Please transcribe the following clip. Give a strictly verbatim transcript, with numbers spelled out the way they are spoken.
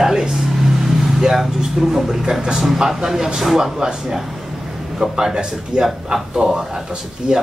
Realis yang justru memberikan kesempatan yang seluas-luasnya kepada setiap aktor atau setiap.